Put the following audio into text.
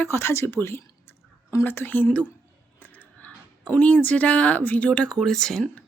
কথা যে বলি, আমরা তো হিন্দু, উনি যেটা ভিডিওটা করেছেন।